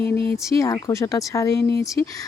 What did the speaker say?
নিয়েছি আর খোসাটা ছাড়িয়ে নিয়েছি।